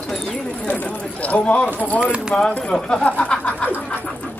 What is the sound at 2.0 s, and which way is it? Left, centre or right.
Speech, right.